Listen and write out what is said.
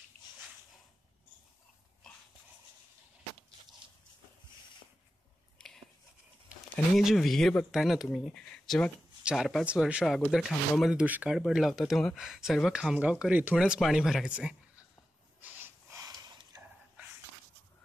आणि ही जी विहीर बघताय ना तुम्ही, जेव्हा 4-5 वर्ष अगोदर खामगावमध्ये दुष्काळ पडला होता तेव्हा सर्व खामगावकर इथूनच पाणी भरायचे.